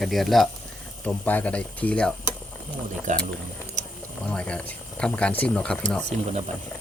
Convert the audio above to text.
ก็เดือดแล้วต้มปลาก็ได้ทีแล้ว โอ้ได้การลุง มาหน่อยก็ทำการซิมแล้วครับพี่น้อง ซิมกันนะบัดนี้